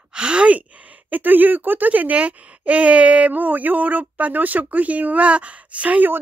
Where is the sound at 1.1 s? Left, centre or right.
Right.